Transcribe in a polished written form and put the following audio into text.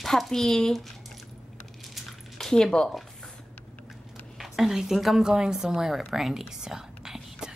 Puppy kibbles. And I think I'm going somewhere with Brandy, so I need to